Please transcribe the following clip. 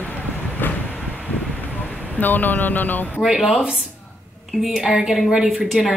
No, no, no, no, no. Right, loves, we are getting ready for dinner.